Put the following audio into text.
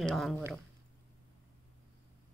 Long வரும்.